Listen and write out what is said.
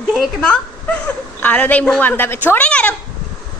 देखना। आरव दा ही मुंह आंदा, छोड़ेगा आरव।